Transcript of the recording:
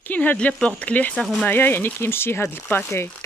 كاين هاد les porte-clés حتى همايا، يعني كيمشي هاد ال paquet.